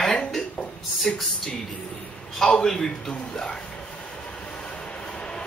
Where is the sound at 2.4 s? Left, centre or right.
Centre.